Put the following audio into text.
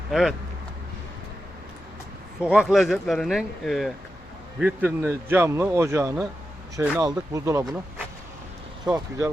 Evet. Sokak lezzetlerinin vitrinli camlı ocağını şeyini aldık, buzdolabını. Çok güzel.